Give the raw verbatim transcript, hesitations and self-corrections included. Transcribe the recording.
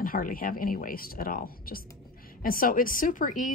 And hardly have any waste at all. Just, and so it's super easy.